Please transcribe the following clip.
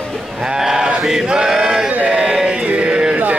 Happy birthday, dear.